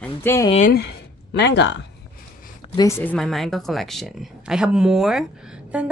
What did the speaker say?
And then, manga. This is my manga collection. I have more than